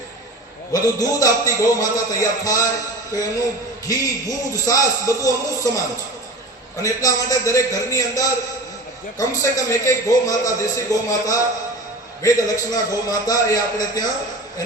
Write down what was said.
વધુ દૂધ આપતી ગૌ માતા તૈયાર થાય તો એનું ઘી, દૂધ, સાસ બધું અમૃત સમાન છે. અને એટલા માટે દરેક ઘરની અંદર કમસે કમ એક એક ગૌ માતા, દેશી ગૌ માતા, વેદ લક્ષણા ગૌ માતા એ આપણે ત્યાં.